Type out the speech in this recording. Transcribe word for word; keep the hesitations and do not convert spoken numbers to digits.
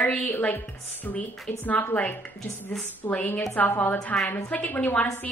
Very like sleek. It's not like just displaying itself all the time. It's like it when you want to see.